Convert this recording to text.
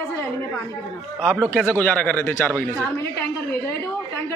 कैसे रह लेंगे पानी के बिना? आप लोग कैसे गुजारा कर रहे थे 4 महीने से? 4 महीने टैंकर भेज रहे थे, वो टैंकर।